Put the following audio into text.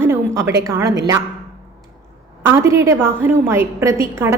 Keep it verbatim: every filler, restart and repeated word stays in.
വാഹനവും അവിടെ കാണുന്നില്ല. ആതിരയുടെ വാഹനവുമായി പ്രതി കട.